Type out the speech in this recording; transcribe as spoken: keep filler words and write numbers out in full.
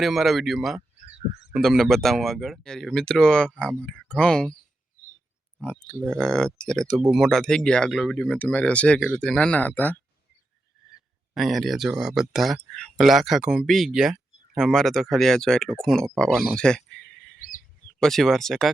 મારા વિડીયોમાં હું તમને બતાવું આગળ. મિત્રો, આ મારા ઘઉં એટલે અત્યારે તો બહુ મોટા થઈ ગયા. આગલો વિડીયો મેં તમારે શેર કર્યો તે નાના હતા. અહીંયા રહ્યા જો આ બધા, એટલે આખા ઘઉં પી ગયા. મારે તો ખાલી આ જો એટલો ખૂણો પાવાનો છે, પછી વાર છે. કાકા.